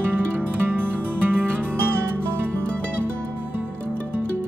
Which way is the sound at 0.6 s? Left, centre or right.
Right.